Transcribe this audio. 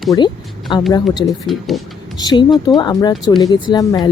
করে আমরা হোটেলে ফিরবো। সেই মতো আমরা চলে গেছিলাম।